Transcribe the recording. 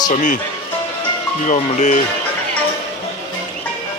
Sami, mi vamle.